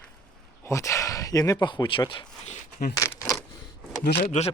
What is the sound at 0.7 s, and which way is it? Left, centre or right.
Speech, left.